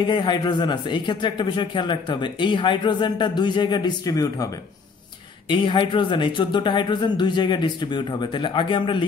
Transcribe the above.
জায়গায় হাইড্রোজেন আছে। এই ক্ষেত্রে একটা বিষয় খেয়াল রাখতে হবে, এই হাইড্রোজেনটা দুই জায়গায় ডিস্ট্রিবিউট হবে। এই হাইড্রোজেন, এই 14টা হাইড্রোজেন দুই জায়গায় ডিস্ট্রিবিউট হবে। তাহলে আগে আমরা